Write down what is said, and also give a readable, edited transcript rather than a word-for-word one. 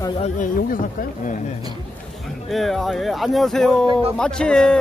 예, 여기서 할까요? 예. 예, 안녕하세요. 마침.